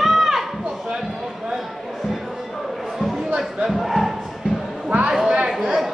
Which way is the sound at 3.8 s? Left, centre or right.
Centre.